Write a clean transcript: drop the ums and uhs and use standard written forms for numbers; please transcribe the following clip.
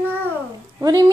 No. What do you mean?